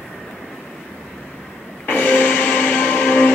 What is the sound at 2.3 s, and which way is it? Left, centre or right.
Music, left.